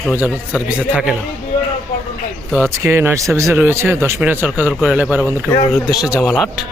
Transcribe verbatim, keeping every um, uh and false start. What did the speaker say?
নৌযান সার্ভিসে থাকে না। তো আজকে নাইট সার্ভিসে রয়েছে দশ মিনিট চরকাজল করে এলাপাড়া বন্দর উদ্দেশ্যে জামাল আট।